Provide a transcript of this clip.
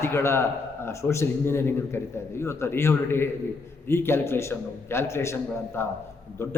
Social engineering ಅಂತ ಕರಿತಾ ಇದ್ದೀವಿ. ಇವತ್ತು ಕ್ಯಾಲ್ಕುಲೇಷನ್ಗಳಂಥ ದೊಡ್ಡ.